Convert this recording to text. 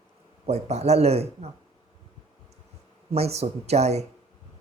ปล่อยปละละเลยเนาะ ไม่สนใจ